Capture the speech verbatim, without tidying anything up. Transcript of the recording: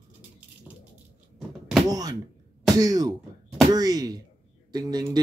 One, two, three. Ding, ding, ding.